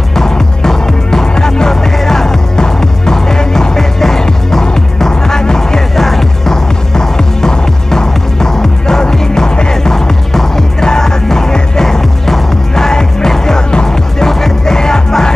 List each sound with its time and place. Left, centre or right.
0.1 s music: centre
5.9 s music: centre
11.8 s music: centre; by 13.8 s left
13.8 s music: centre